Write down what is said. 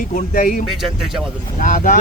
कोणत्याही मी जनतेच्या बाजूने. दादा.